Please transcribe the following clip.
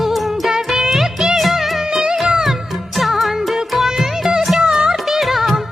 പൂങ്കവിൾ കിളുന്നിൽ ഞാൻ ചാന്ത് കൊണ്ട് ചാർത്തിടാം.